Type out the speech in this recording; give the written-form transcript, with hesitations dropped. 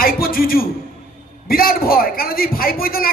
ভাইপো জুজু, বিরাট ভয়, কারণ যদি ভাইপোই তো না।